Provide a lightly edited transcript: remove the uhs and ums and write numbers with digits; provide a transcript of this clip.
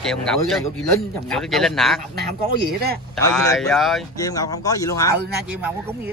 Chị Hồng Ngọc chứ. Của chị Linh. Của chị Linh hả? Ngọc nào không có gì hết á. Trời ơi, chị Ngọc không có gì luôn hả? Ừ, nay chị Ngọc có cúng gì.